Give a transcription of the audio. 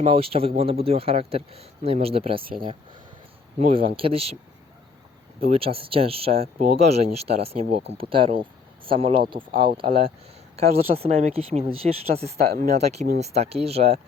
Wytrzymałościowych, bo one budują charakter, no i masz depresję, nie? Mówię wam, kiedyś były czasy cięższe, było gorzej niż teraz, nie było komputerów, samolotów, aut, ale każde czasy mają jakiś minus. Dzisiejszy czas ma taki minus taki, że